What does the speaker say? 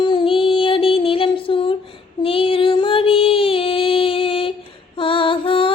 நீயடி நிலம் சூழ் நீருமடியே. ஆகா.